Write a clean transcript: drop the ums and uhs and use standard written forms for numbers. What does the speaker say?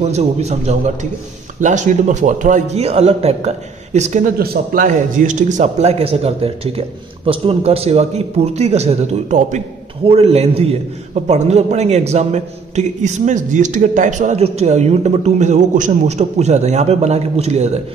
कौन से वो भी समझाऊंगा, ठीक है। Last unit number 4 थोड़ा ये अलग टाइप का, इसके अंदर जो सप्लाई है, जीएसटी की सप्लाई कैसे करते हैं, ठीक है, वस्तु एवं कर सेवा की पूर्ति कैसे करते हैं, तो टॉपिक थोड़े लेंथी है पर पढ़ने तो पढ़ेंगे एग्जाम में, ठीक है। इसमें जीएसटी के टाइप्स वाला जो यूनिट नंबर 2 में से वो question most of पूछा जाता है, यहाँ पे बना के पूछ लिया जाता है।